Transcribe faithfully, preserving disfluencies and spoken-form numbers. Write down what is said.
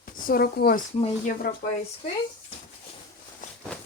сорок восьмий європейський.